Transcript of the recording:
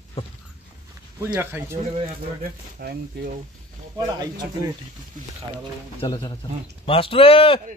ପୁରିଆ ଖାଇଛୁ। Thank you. କୁଆଡ଼େ ଆଇଛୁ? ଚାଲ ଚାଲ ଚାଲ ମାଷ୍ଟର।